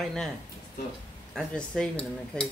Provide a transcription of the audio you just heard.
Right now. It's tough. I'm just saving them in case.